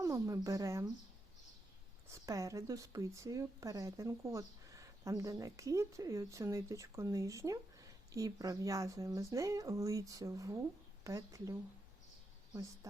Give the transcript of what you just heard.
Ми беремо спереду спицею перетинку, от там, де накид, і оцю ниточку нижню, і пров'язуємо з нею лицьову петлю. Ось так.